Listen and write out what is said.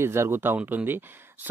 జరుగుతూ ఉంటుంది.